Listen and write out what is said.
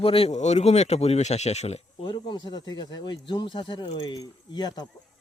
পরে ওইরকমই একটা পরিবেশ আসে আসলে। ওইরকম সেটা ঠিক আছে, ওই জুম চাষের ওই ইয়াটা।